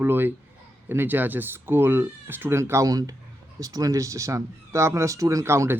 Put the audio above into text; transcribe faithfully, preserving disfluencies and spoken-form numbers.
এর নিচে আছে school, student count, student registration. তো আপনারা স্টুডেন্ট কাউন্টে।